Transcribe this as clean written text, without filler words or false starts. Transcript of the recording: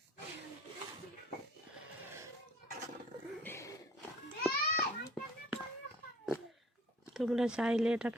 তোমরা চাইলে এটা।